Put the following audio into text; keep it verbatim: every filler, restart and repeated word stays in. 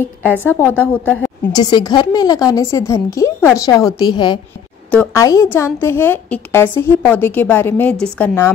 एक ऐसा पौधा होता है जिसे घर में लगाने से धन की वर्षा होती है। तो आइए जानते हैं एक ऐसे ही पौधे के बारे में जिसका नाम।